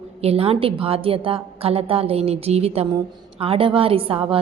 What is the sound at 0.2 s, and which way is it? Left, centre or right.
A woman's voice, right.